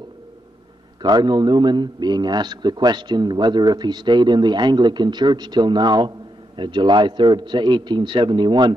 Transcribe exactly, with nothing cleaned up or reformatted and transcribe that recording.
Cardinal Newman, being asked the question whether if he stayed in the Anglican Church till now, at July third, eighteen seventy-one,